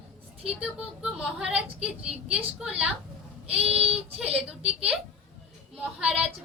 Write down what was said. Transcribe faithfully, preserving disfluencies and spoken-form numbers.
স্থিতপ্রজ্ঞ মহারাজকে জিজ্ঞেস করলাম, এই ছেলে দুটিকে? মহারাজ।